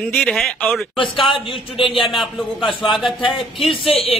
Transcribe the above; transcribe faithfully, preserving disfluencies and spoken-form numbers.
मंदिर है। और नमस्कार, न्यूज टुडे इंडिया में आप लोगों का स्वागत है। फिर से एक।